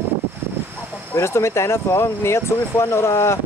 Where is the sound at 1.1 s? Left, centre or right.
Left.